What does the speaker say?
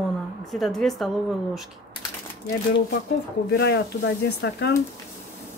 Где-то 2 столовые ложки. Я беру упаковку, убираю оттуда один стакан.